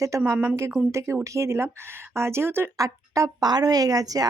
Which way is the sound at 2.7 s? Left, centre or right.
Right.